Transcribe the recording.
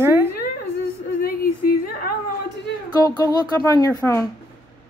Caesar? Is this a Nikki Caesar? I don't know what to do. Go look up on your phone.